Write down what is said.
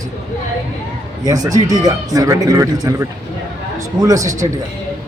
ఎస్జిటిగా, school అసిస్టెంట్గా.